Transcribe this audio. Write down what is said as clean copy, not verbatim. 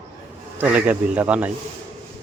তো লেগে বিলটা বানাই।